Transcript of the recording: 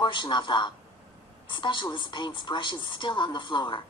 Portion of the specialist paints brushes still on the floor.